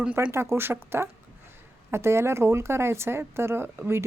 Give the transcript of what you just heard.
पण टाकू शकता. आता याला रोल करायचं आहे, तर व्हिडिओ.